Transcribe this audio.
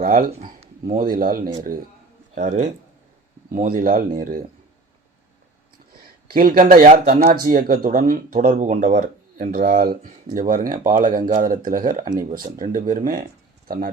மோதிலால் நேரு. யாரு? மோதிலால் நேரு. கீழ்கண்ட யார் தன்னாட்சி இயக்கத்துடன் தொடர்பு கொண்டவர் என்றால், இங்கே பாருங்க, பாலகங்காதர திலகர், அன்னி பெசன்ட் ரெண்டு பேருமே தன்னாட்சி.